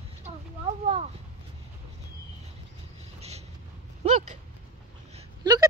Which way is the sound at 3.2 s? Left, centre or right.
Right.